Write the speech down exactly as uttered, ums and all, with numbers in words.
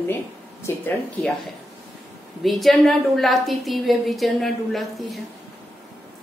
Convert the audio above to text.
ने चित्रण किया है। बिजन डुलाती थी, वे बिजन डुलाती है।